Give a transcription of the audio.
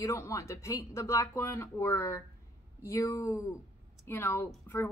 You don't want to paint the black one, or you know, for